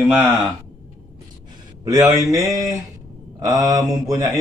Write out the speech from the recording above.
Beliau ini mempunyai